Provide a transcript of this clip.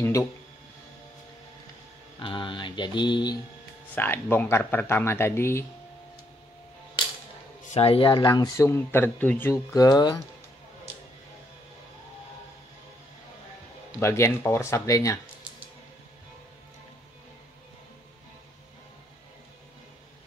Induk. Jadi saat bongkar pertama tadi saya langsung tertuju ke bagian power supply-nya.